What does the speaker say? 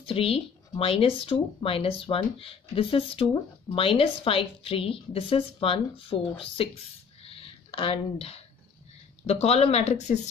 3, minus 2, minus 1. This is 2, minus 5, 3. This is 1, 4, 6. And the column matrix is